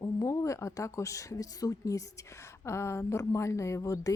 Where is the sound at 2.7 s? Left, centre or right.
Left.